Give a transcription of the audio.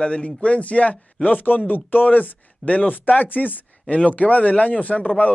La delincuencia, los conductores de los taxis, en lo que va del año se han robado.